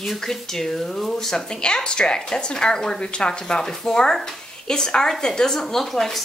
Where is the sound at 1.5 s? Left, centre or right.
Centre.